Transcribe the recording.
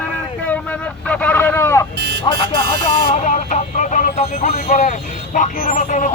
কেউ মেনে নিতে পারবে না। আজকে হাজার হাজার ছাত্র জনতাকে গুলি করে পাখির মতন।